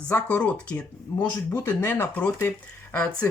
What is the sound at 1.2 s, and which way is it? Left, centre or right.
Speech, left.